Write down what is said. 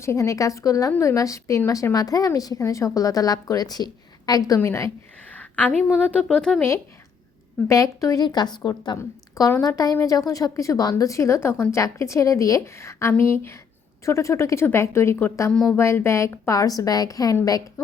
সেখানে কাজ করলাম, 2 মাস 3 মাসের মাথায় আমি সেখানে সফলতা লাভ করেছি, একদমই নয়। আমি মূলত প্রথমে ব্যাগ তৈরির কাজ করতাম। করোনা টাইমে যখন সব কিছু বন্ধ ছিল তখন চাকরি ছেড়ে দিয়ে আমি ছোট ছোট কিছু ব্যাগ তৈরি করতাম, mobile bag, purse bag, hand bag.